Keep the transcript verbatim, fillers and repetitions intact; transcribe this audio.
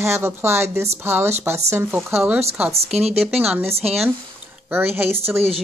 I have applied this polish by Sinful Colors called Skinny Dipping on this hand very hastily, as you